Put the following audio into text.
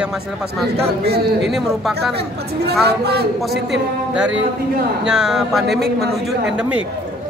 Yang masih lepas masker, ini merupakan hal positif darinya pandemik menuju endemik.